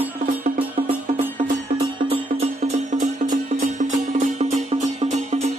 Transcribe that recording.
(no speech)